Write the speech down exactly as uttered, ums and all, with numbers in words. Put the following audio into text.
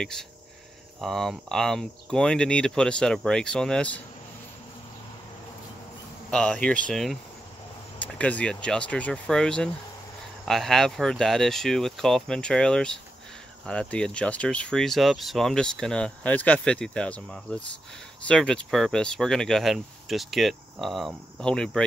Um, I'm going to need to put a set of brakes on this uh, here soon because the adjusters are frozen. I have heard that issue with Kaufman trailers, uh, that the adjusters freeze up. So I'm just gonna, it's got fifty thousand miles. It's served its purpose. We're gonna go ahead and just get um, a whole new brake.